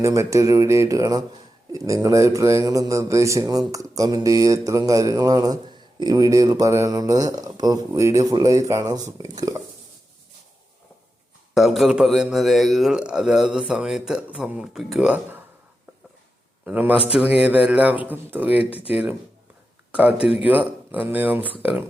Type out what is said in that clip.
മറ്റൊരു വീഡിയോ ആയിട്ട് കാണാം. നിങ്ങളുടെ അഭിപ്രായങ്ങളും നിർദ്ദേശങ്ങളും കമൻറ്റ് ചെയ്യുക. ഇത്തരം കാര്യങ്ങളാണ് ഈ വീഡിയോയിൽ പറയാനുള്ളത്. അപ്പോൾ വീഡിയോ ഫുള്ളായി കാണാൻ ശ്രമിക്കുക. സർക്കാർ പറയുന്ന രേഖകൾ അതാത് സമയത്ത് സമർപ്പിക്കുക. പിന്നെ മസ്റ്ററിങ് ചെയ്ത എല്ലാവർക്കും തുക എത്തിച്ചേരും. കാത്തിരിക്കുക. നന്ദി, നമസ്കാരം.